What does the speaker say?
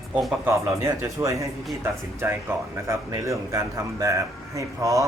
องค์ประกอบเหล่านี้จะช่วยให้พี่ๆตัดสินใจก่อนนะครับ ในเรื่องของการทำแบบให้พร้อม